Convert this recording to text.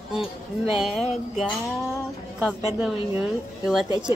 Um mega café da manhã. Eu até tirei.